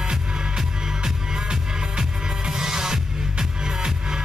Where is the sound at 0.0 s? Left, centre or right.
Centre.